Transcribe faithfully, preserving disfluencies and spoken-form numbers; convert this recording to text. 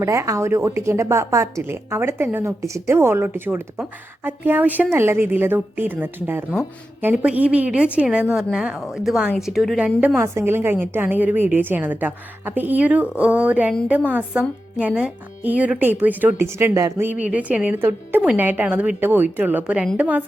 നമ്മുടെ ആ ഒരു ഒട്ടിക്കേണ്ട പാർട്ടില്ലേ, അവിടെ തന്നെ ഒന്ന് ഒട്ടിച്ചിട്ട് വോളിൽ ഒട്ടിച്ച് കൊടുത്തപ്പം അത്യാവശ്യം നല്ല രീതിയിൽ അത് ഒട്ടിയിരുന്നിട്ടുണ്ടായിരുന്നു. ഞാനിപ്പോൾ ഈ വീഡിയോ ചെയ്യണമെന്ന് പറഞ്ഞാൽ ഇത് വാങ്ങിച്ചിട്ട് ഒരു രണ്ട് മാസമെങ്കിലും കഴിഞ്ഞിട്ടാണ് ഈ ഒരു വീഡിയോ ചെയ്യണത് കേട്ടോ. അപ്പോൾ ഈ ഒരു രണ്ട് മാസം ഞാൻ ഈ ഒരു ടേപ്പ് വെച്ചിട്ട് ഒട്ടിച്ചിട്ടുണ്ടായിരുന്നു. ഈ വീഡിയോ ചെയ്യണതിന് തൊട്ട് മുന്നായിട്ടാണ് അത് വിട്ട് പോയിട്ടുള്ളൂ. അപ്പോൾ രണ്ട് മാസം.